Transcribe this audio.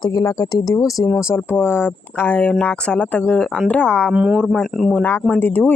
ತೆಗಿಲಾಕತ್ತಿದ್ದೆವು. ಸ್ವಲ್ಪ 4 ಸಲ ಅಂದ್ರೆ ಆ 3 ಮಂದಿ 4 ಮಂದಿ ಇದ್ದೆವು.